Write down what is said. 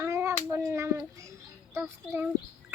আমার আব্বুর নাম তসলিম।